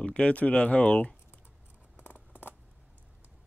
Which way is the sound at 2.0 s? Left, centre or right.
Left.